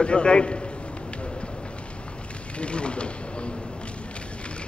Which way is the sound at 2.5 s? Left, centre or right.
Left.